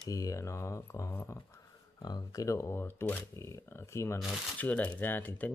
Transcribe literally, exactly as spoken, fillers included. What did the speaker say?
Thì nó có uh, cái độ tuổi khi mà nó chưa đẩy ra thì tất.